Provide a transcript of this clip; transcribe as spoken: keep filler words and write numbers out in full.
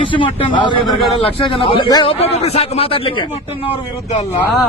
ಮಟ್ಟಣ್ಣವರ ಎದುರುಗಡೆ ಲಕ್ಷ ಜನ ಒಬ್ಬೊಬ್ಬರು ಸಾಕು ಮಾತಾಡ್ಲಿಕ್ಕೆ. ಮಟ್ಟಣ್ಣವರ ವಿರುದ್ಧ ಅಲ್ಲ.